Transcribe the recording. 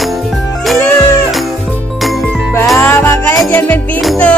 Cilu. Bah, makanya jangan main pintu.